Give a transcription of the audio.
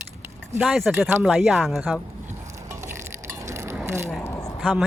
ได้สัจธรรมหลายอย่างอะครับ นั่นแหละทำให้